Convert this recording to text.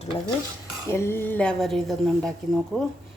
ഉള്ളത്. എല്ലാവരും ഇതൊന്ന് ഉണ്ടാക്കി നോക്കൂ.